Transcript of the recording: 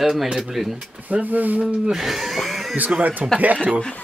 Øve meg litt på lyden. Du skal være Tom Pedro.